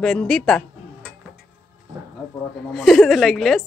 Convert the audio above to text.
Bendita. De la iglesia.